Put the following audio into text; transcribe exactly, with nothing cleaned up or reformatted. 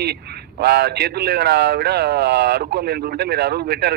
ఆ చేతుల్లో ఏమైనా ఆవిడ అడుక్కొని తింటుంటే మీరు అరుగు పెట్టారు.